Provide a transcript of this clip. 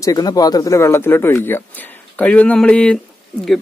വെച്ചേക്കുന്ന പാത്രത്തിലെ വെള്ളത്തിലോട്ട് ഒഴിക്കുക. കഴിവതും നമ്മൾ ഈ